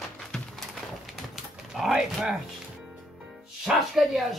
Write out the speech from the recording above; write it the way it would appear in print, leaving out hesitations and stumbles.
Nej, for så skal de altså.